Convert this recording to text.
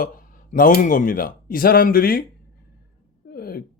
나오는 겁니다. 이 사람들이.